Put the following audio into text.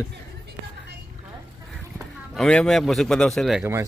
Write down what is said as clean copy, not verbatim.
Mamaya, maya, busog pa daw sila eh. Kumain.